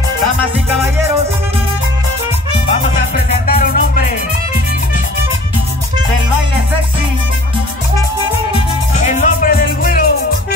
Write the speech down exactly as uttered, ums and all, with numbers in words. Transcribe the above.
Damas y caballeros, vamos a presentar un hombre del baile sexy, el hombre del güiro.